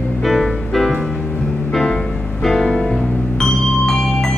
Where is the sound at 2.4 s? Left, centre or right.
Centre.